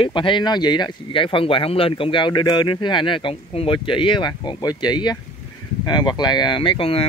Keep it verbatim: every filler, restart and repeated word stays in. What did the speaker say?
Mà thấy nó gì đó, gãy phân hoài không lên, cộng rau đơ đơ nữa. Thứ hai nữa là con con bọ chỉ á bạn, con bọ chỉ á, à, hoặc là mấy con.